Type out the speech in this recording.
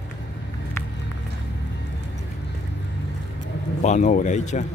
Panouri aici.